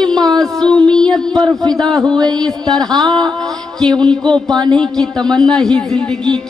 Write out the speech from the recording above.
मासूमियत पर फिदा हुए इस तरह कि उनको पाने की तमन्ना ही जिंदगी।